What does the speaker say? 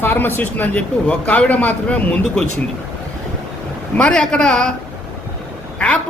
Pharmacist అని చెప్పి ఒక ఆవిడ మాత్రమే ముందుకు వచ్చింది. మరి అక్కడ యాప్.